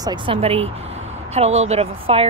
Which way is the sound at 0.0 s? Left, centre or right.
Centre.